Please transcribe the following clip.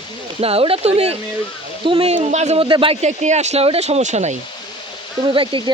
না, ওটা তুমি তুমি মাঝে মধ্যে বাইক টাইক নিয়ে আসলে ওটা সমস্যা নাই, তুমি বাইক টাইক নিয়ে।